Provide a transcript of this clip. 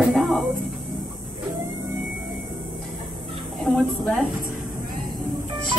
It out. And what's left?